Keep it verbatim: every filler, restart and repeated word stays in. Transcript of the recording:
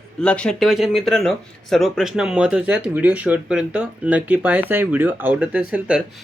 लक्षात ठेवायचे आहेत मित्रांनो. सर्व प्रश्न महत्त्वाचे आहेत. व्हिडिओ शेवटपर्यंत नक्की पाहायचा आहे. व्हिडिओ आवडत असेल तर.